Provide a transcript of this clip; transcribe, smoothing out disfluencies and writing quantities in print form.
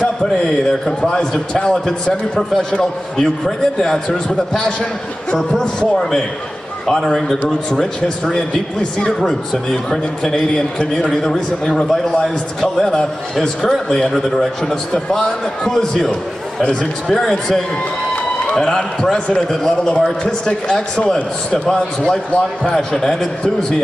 Company. They're comprised of talented semi-professional Ukrainian dancers with a passion for performing. Honoring the group's rich history and deeply seated roots in the Ukrainian-Canadian community, the recently revitalized Kalyna is currently under the direction of Stefan Kuziw and is experiencing an unprecedented level of artistic excellence. Stefan's lifelong passion and enthusiasm.